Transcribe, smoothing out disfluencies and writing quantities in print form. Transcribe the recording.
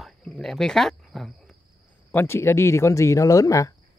Lại cây khác. Con chị đã đi thì con gì nó lớn mà.